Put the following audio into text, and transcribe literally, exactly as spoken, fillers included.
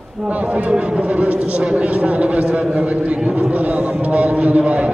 Na vier weken van rust zal de eerstvolgende wedstrijd richting Hoeven gaan op twaalf januari.